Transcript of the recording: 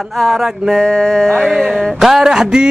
Aragne qarax.